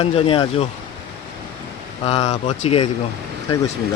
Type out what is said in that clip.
완전히 아주 멋지게 지금 살고 있습니다.